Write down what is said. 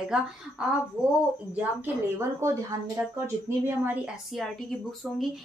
वो एग्जाम के लेवल को ध्यान में रखकर जितनी भी हमारी SCERT की बुक्स होंगी।